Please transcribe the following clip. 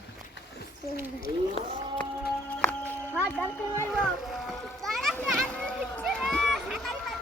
হ্যাঁ।